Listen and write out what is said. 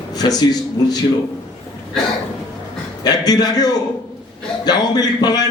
Fascist বলছিল একদিন আগেও যে আওয়ামী লীগ পালায়।